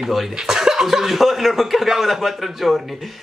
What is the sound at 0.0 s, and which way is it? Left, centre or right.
Speech, centre.